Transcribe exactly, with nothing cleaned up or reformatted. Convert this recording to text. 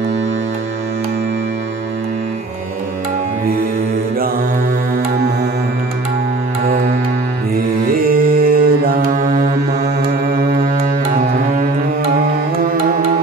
Hare Rama, Hare Rama.